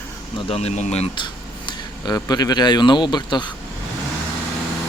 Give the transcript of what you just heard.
На даний момент. Перевіряю на обертах.